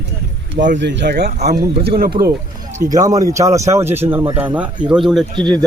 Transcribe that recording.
వాళ్ళది శాఖ. ఆమె బ్రతికున్నప్పుడు ఈ గ్రామానికి చాలా సేవ చేసింది అనమాట ఆమె. ఈ రోజు ఉండే టీటీడీ.